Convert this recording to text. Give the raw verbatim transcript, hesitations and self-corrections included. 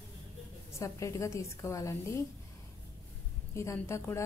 సపరేట్గా తీసుకోవాలండి. ఇదంతా కూడా.